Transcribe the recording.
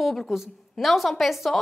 Públicos. Não são pessoas.